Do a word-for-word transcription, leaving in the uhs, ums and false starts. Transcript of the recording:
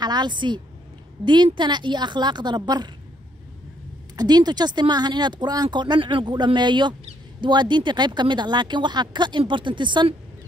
Xalaal sii, diintana iyo akhlaaqdana bar. Diintu just ma ahan inaad Qur-aanka oo dhan cunugu dhammeeyo, waa diintii qayb ka mid a, laakiin waxaa ka importantisan.